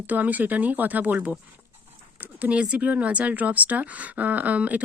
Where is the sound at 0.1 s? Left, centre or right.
Right.